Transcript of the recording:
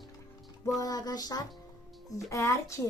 Bu arada arkadaşlar, eğer ki